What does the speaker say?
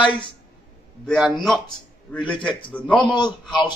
They are not related to the normal house.